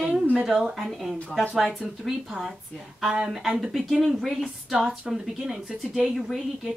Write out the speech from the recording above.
Middle, and end. Gotcha. That's why it's in three parts. Yeah. And the beginning really starts from the beginning. So today you really get